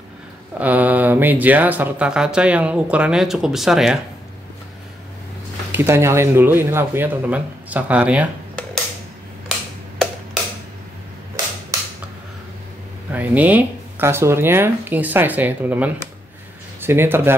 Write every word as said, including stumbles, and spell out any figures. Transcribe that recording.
eh, meja serta kaca yang ukurannya cukup besar ya. Kita nyalain dulu ini lampunya teman-teman, saklarnya. Nah, ini kasurnya king size ya teman-teman. Sini terdapat